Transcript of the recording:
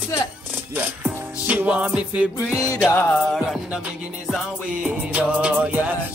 Yeah. She want me fi breed her and the Guinness and weed, oh yeah.